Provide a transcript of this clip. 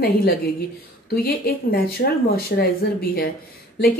नहीं लगेगी। तो ये एक नेचुरल मॉइस्चराइजर भी है। लेकिन।